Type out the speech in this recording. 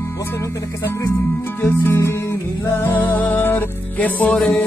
Vos también tenés que estar triste. Que similar, que por.